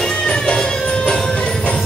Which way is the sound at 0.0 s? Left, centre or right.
Left.